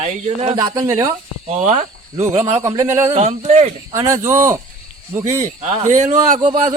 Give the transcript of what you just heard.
આવી ગયો ને. દાંતણ મેલ્યો. હોવા. લુગડો મારો કમ્પ્લીટ મેલ્યો છે ને? કમ્પ્લીટ. અને જો મુખી, હા. થેલો આગો પાછો.